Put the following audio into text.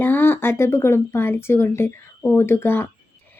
അദബുകളും പാലിച്ചുകൊണ്ട് ഓതുക.